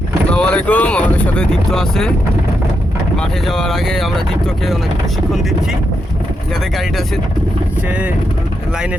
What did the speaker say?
আসসালামু আলাইকুম, আমাদের সাথে দীপ্ত আছে। মাঠে যাওয়ার আগে আমরা দীপ্তকে অনেক প্রশিক্ষণ দিচ্ছি যাতে গাড়িটা সে লাইনে।